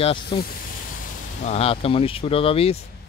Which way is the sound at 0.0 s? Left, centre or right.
Left.